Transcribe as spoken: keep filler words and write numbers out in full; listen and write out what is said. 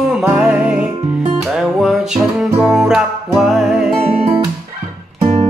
ไหม แต่ว่าฉันก็รับไว้